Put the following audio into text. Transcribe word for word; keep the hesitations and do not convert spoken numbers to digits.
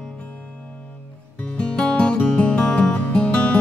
(no speech)